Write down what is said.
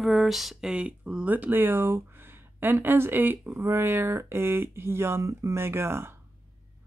Reverse a Litleo, and as a rare a Yanmega.